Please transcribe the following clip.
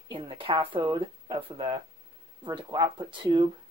in the cathode of the vertical output tube.